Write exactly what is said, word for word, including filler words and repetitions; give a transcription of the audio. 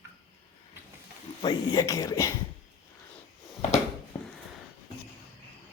പയ്യെ കയറി.